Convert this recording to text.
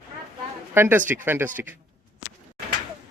Fantastic, fantastic.